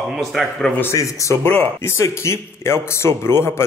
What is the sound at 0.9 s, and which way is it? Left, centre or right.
Speech, left.